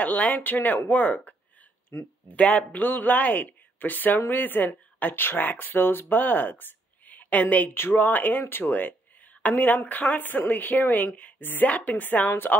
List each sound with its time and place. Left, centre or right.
0.0 s speech: left
1.9 s speech: left
2.3 s speech: centre
2.8 s speech: left
7.7 s speech: left